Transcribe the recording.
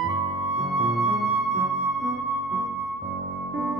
(no speech)